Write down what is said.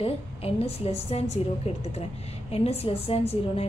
N is less than 0க்கு எடுத்துக்கிறேன். N is less than 0னா.